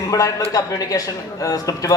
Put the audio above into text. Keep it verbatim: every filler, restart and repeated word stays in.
Simple ആയിട്ടുള്ള ഒരു communication script.